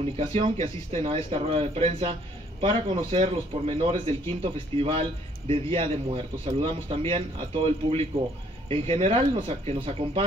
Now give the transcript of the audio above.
Comunicación que asisten a esta rueda de prensa para conocer los pormenores del quinto Festival de Día de Muertos. Saludamos también a todo el público en general que nos acompaña.